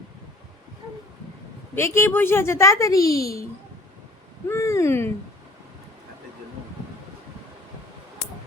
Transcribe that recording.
বেঁকেই বসে আছে, তাড়াতাড়ি। হুম।